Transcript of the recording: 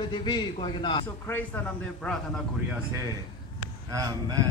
Dibi koi kena Jisu Krista naam te prarthana kuri ase. Amen.